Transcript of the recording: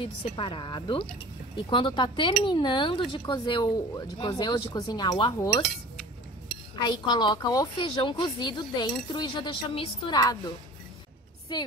Separado. E quando tá terminando de cozer ou de cozinhar o arroz, aí coloca o feijão cozido dentro e já deixa misturado.